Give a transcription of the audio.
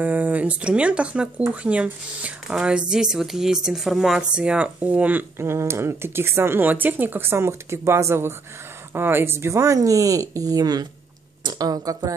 инструментах на кухне. Здесь вот есть информация о таких, ну, о техниках самых таких базовых, и взбивании, и как правильно.